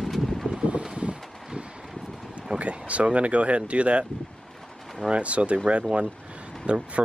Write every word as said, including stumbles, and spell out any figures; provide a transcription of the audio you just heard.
Okay, so I'm gonna go ahead and do that. All right, so the red one, the, for